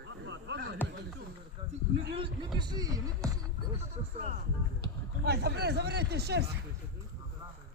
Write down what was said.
Не біжи, не біжи, він прийде до тебе сам. Ай, забери, забери, ти ширше.